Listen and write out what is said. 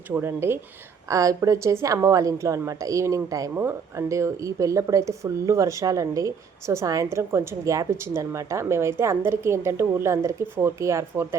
చూడండి. ఇప్పుడు వచ్చేసి అమ్మ వాళ్ళ ఇంట్లో అనమాట, evening time. And ఈ పెళ్ళప్పుడు అయితే ఫుల్ వర్షాలండి. సో సాయంత్రం కొంచెం గ్యాప్ ఇచ్చిందనమాట. మేమైతే అందరికీ ఏంటంటే ఊర్లో అందరికీ 4కి ఆర్ 4:30.